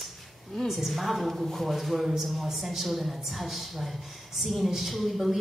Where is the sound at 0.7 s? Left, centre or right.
Centre.